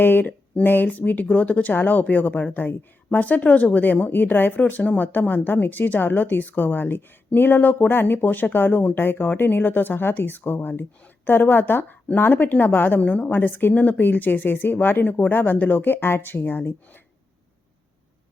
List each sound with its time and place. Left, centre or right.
0.0 s speech: left